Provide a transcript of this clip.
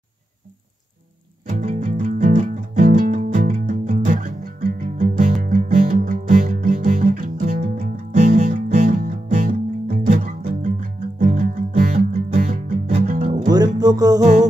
I wouldn't poke a hole.